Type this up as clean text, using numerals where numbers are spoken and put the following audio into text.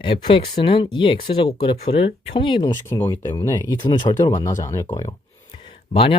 Fx는 2x제곱 그래프를 평행이동시킨 거기 때문에 이 둘은 절대로 만나지 않을 거예요. 만약